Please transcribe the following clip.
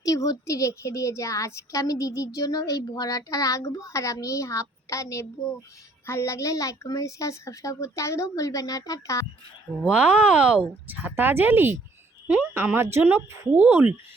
ভর্তি রেখে দিয়েছে। আজকে আমি দিদির জন্য এই ভরাটা রাখবো আর আমি এই হাফটা নেব। ভাল লাগলে like, comment, share, subscribe করতে একদম ভুলবেন না। টাটা। ওয়াও, ছাতা জেলি, আমার জন্য ফুল।